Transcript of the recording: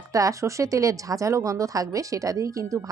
একটা সর্ষে তেলের ঝাঁঝালো গন্ধ থাকবে, সেটা দিয়েই কিন্তু।